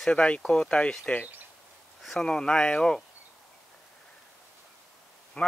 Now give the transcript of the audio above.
世代交代してその苗を。